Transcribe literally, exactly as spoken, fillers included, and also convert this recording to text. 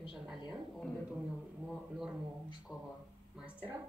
Жан Ален, он выполнил норму мужского мастера.